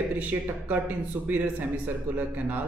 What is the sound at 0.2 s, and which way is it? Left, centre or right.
A man's voice, right.